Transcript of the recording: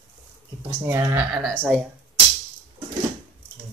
Kipasnya anak saya.